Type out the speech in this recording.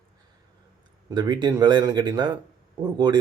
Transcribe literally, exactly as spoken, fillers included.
இந்த வீட்டின் விலை என்னென்னு கேட்டிங்கன்னா ஒரு கோடி.